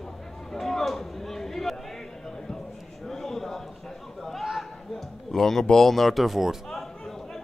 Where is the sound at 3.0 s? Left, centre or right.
Centre.